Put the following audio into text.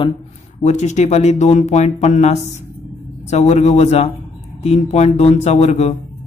वरची स्टेप आली 2.50चा वर्ग वजा 3.2चा वर्ग.